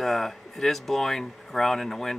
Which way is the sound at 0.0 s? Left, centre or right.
Centre.